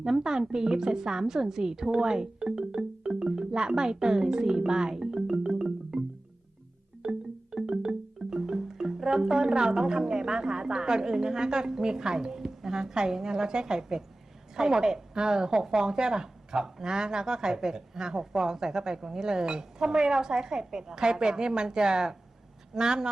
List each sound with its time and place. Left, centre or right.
0.2 s a woman's voice: centre
7.0 s music: centre
14.5 s a woman's voice: centre